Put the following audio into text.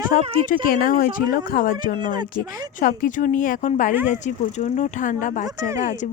সব কিছু কেনা হয়েছিল খাওয়ার জন্য আর কি। সব কিছু নিয়ে এখন বাড়ি যাচ্ছি, প্রচণ্ড ঠান্ডা, বাচ্চারা আছে।